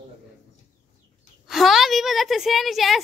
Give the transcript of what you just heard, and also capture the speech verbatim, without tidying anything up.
हाँ वीवर इत्थे सहन च।